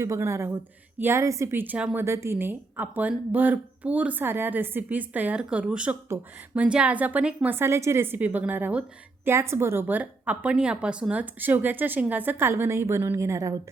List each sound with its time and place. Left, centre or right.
0.0 s a woman's voice: right
0.5 s a woman's voice: right
1.1 s speech: right
1.5 s a woman's voice: right
2.0 s a woman's voice: right
2.5 s speech: right
5.4 s speech: centre
7.5 s a woman's voice: right
9.2 s a woman's voice: right
9.8 s speech: right
11.1 s a woman's voice: right
12.5 s a woman's voice: right
13.1 s speech: right